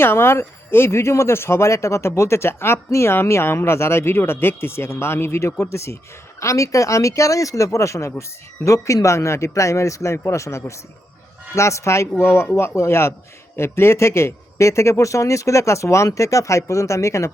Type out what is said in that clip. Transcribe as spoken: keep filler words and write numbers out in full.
আমার এই ভিডিওর মধ্যে সবার একটা কথা বলতে চাই, আপনি আমি আমরা যারা এই ভিডিওটা দেখতেছি এখন বা আমি ভিডিও করতেছি, আমি আমি কেরানি স্কুলে পড়াশোনা করছি, দক্ষিণ বাংলাটি প্রাইমারি স্কুলে আমি পড়াশোনা করছি। Class five play থেকে প্লে থেকে পড়ছি অন্য স্কুলে, ক্লাস ওয়ান থেকে ফাইভ পর্যন্ত আমি এখানে।